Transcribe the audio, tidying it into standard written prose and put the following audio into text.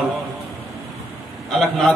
Alakhnath.